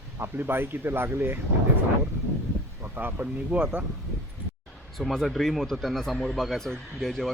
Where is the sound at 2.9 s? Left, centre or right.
Right.